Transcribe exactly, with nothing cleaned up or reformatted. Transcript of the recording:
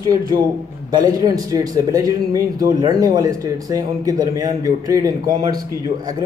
State जो belligerent states है, belligerent means दो लड़ने वाले स्टेट्स हैं, उनके दरमियान जो trade and commerce की जो।